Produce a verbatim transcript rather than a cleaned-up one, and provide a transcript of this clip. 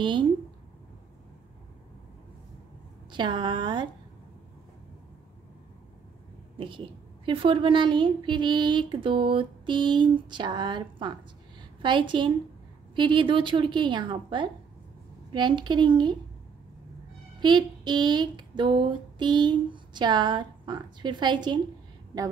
तीन चार, देखिए फिर फोर बना लिए, फिर एक दो तीन चार पाँच, फाइव चेन, फिर ये दो छोड़ के यहाँ पर ज्वाइंट करेंगे, फिर एक दो तीन चार पाँच, फिर फाइव चेन।